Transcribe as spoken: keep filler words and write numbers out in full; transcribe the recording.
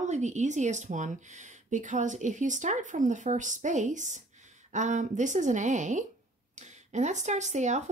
Probably the easiest one, because if you start from the first space, um, this is an A, and that starts the alphabet.